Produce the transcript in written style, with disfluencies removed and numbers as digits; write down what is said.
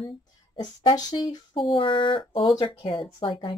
Especially for older kids. Like I